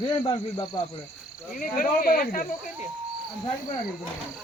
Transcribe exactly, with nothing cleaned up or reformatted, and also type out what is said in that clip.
બે બાંધી બાપા આપણે. એની ઘડી હેઠા મૂકી દે. આમ સારી બનાવી.